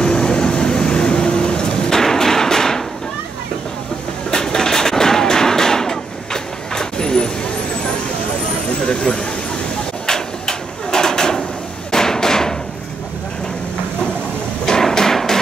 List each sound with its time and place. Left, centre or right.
0.0 s vehicle: left
1.9 s thump: centre
4.3 s gunshot: left
8.7 s a sound: left
11.9 s hammer: centre
14.7 s music: centre